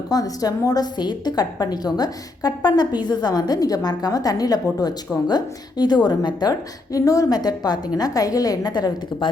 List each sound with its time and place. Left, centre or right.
0.1 s a woman's voice: left